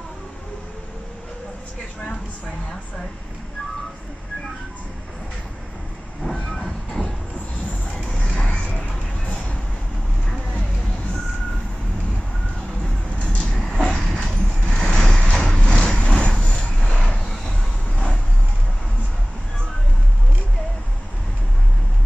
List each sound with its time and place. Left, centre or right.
6.4 s train: centre
8.2 s music: centre
13.2 s vehicle: left
15.3 s a sound: centre
16.0 s vehicle: centre